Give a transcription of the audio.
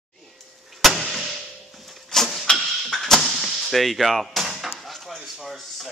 There you go. Not quite as far as the second.